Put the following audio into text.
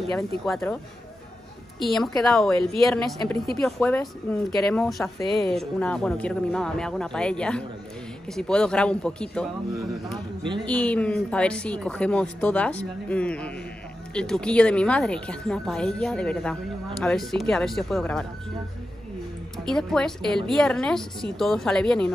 El día 24. Y hemos quedado el viernes, en principio el jueves queremos hacer una, bueno, quiero que mi mamá me haga una paella, que si puedo grabo un poquito. Y para ver si cogemos todas el truquillo de mi madre, que hace una paella de verdad. A ver si os puedo grabar. Y después, el viernes, si todo sale bien y no